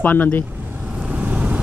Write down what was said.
Pan nanti.